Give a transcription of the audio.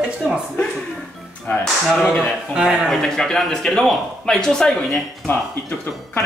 てきてますよ。はい。というわけで今回こういった企画なんですけれども、まあ一応最後にね、まあ言っとくと彼。